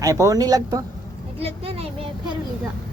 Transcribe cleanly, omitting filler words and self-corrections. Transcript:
અહીં પવન નહીં લાગતો? એટલે જ તે ને મેં ફેરવી લીધો.